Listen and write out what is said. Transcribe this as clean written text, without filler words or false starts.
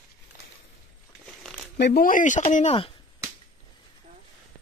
May bunga yung isa kanina.